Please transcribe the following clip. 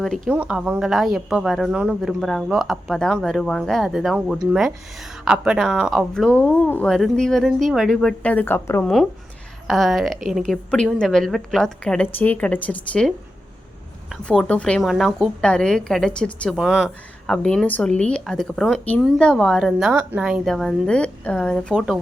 வரைக்கும் அவங்களா எப்போ வரணும்னு விரும்புகிறாங்களோ அப்போ தான் வருவாங்க. அதுதான் உண்மை. அப்போ நான் அவ்வளோ வருந்தி வருந்தி வழிபட்டதுக்கப்புறமும் எனக்கு எப்படியும் இந்த வெல்வெட் கிளாத் கிடச்சிருச்சு. ஃபோட்டோ ஃப்ரேம் அண்ணா கூப்பிட்டாரு, கிடச்சிருச்சுமா அப்படின்னு சொல்லி. அதுக்கப்புறம் இந்த வாரம்தான் நான் இதை வந்து ஃபோட்டோ.